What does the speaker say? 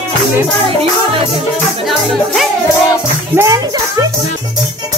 मैं नहीं जाती।